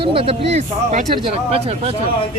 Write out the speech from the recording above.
બધા પ્લીઝ પાછળ જરાક, પાછળ પાછળ.